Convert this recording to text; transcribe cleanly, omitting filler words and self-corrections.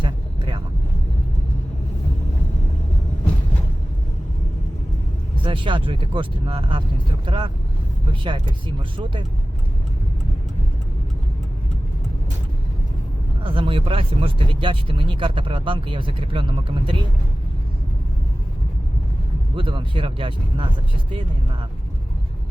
Прямо. Заощаджуйте кошти на автоінструкторах, вивчайте всі маршрути. А за мою працю можете віддячити мені, карта Приватбанку є в закріпленому коментарі. Буду вам щиро вдячний на запчастини, на